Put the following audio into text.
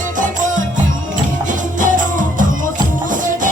భాగ్యం. నీ దివ్య రూపము చూసెటి.